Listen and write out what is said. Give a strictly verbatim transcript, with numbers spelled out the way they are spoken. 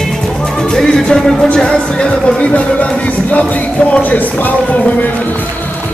Ladies and gentlemen, put your hands together for Neeta Lulla and these lovely, gorgeous, powerful women.